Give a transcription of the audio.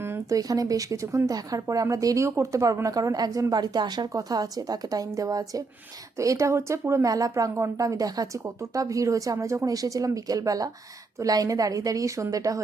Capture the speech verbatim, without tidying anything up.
তো এখানে বেশ কিছুক্ষণ দেখার পরে আমরা দেরিও করতে পারবো না, কারণ একজন বাড়িতে আসার কথা আছে, তাকে টাইম দেওয়া আছে। তো এটা হচ্ছে পুরো মেলা প্রাঙ্গণটা, আমি দেখাচ্ছি কতটা ভিড় হয়েছে। আমরা যখন এসেছিলাম বিকেলবেলা, তো লাইনে দাঁড়িয়ে দাঁড়িয়ে সন্ধ্যেটা।